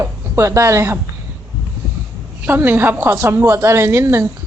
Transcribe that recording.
เปิดได้เลยครับ แป๊บหนึ่งครับ ขอสำรวจอะไรนิดนึง